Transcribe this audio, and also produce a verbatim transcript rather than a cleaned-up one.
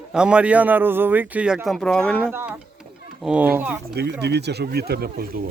А Мар'яна Розовик, чи як там правильно? О. Диві- Дивіться, щоб вітер не поздував.